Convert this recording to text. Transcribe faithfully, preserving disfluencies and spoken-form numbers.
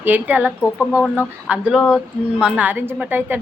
ఏంటి అలా కోపంగా ఉన్నావు? అందులో మన నారింజ మిఠాయి.